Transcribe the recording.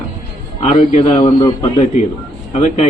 ಆರೋಗ್ಯದ ಒಂದು ಪದ್ಧತಿ ಇದು. ಅದಕ್ಕಾಗಿ.